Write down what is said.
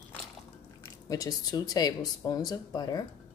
which is 2 tablespoons of butter.